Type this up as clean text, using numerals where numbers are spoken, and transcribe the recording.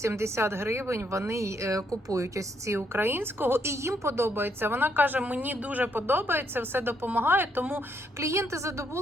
70 гривень вони купують ось ці українського, і їм подобається. Вона каже, мені дуже подобається, все допомагає, тому клієнти задоволені.